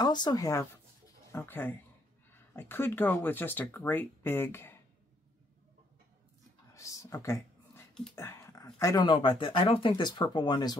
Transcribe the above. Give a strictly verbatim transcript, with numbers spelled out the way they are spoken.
Also have, okay, I could go with just a great big, okay, I don't know about that. I don't think this purple one is